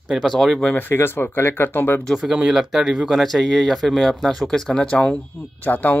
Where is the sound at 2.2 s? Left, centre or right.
Centre.